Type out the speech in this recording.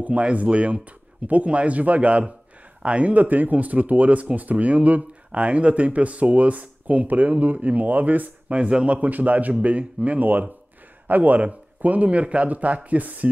Mais lento, um pouco mais devagar. Ainda tem construtoras construindo, ainda tem pessoas comprando imóveis, mas é numa quantidade bem menor. Agora, quando o mercado está aquecido,